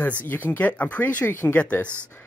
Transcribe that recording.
You can get, I'm pretty sure you can get this.